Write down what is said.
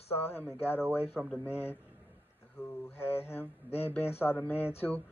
Saw him and got away from the man who had him. Then Ben saw the man too.